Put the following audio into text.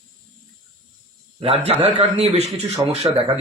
রাজ্যে আধার কার্ড নিয়ে বেশ কিছু সমস্যা দেখা।